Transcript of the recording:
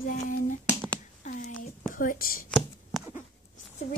Then I put 3